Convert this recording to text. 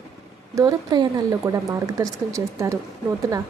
దూర ప్రయాణాల్లో కూడా మార్గదర్శకం చేస్తారు. నూతన